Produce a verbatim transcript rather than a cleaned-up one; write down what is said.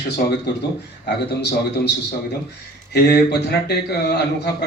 स्वागत करतो. आगतम स्वागतम सुस्वागतम. हे पथनाट्य एक अ, अनोखा.